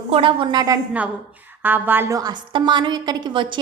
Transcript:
కూడా ఉన్నాడంటున్నావు. ఆ వాళ్ళు అస్తమానం ఇక్కడికి వచ్చే.